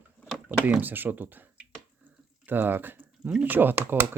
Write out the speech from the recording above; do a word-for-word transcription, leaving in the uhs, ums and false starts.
Подивимося, що тут. Так, ну, нічого такого.